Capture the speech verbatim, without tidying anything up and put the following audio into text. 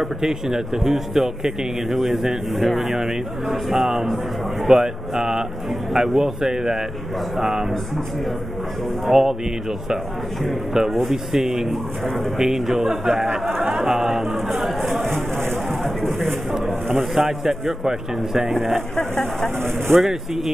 Interpretation as to who's still kicking and who isn't and who, you know what I mean? Um, but uh, I will say that um, all the angels fell. So we'll be seeing angels that, um, I'm gonna sidestep your question saying that we're gonna see